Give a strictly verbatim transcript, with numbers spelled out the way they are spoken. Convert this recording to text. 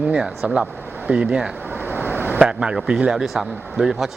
เนี่ยสำหรับปีเนี้แปลกใหม่กว่าปีที่แล้วด้วยซ้ำโดยเฉพาะ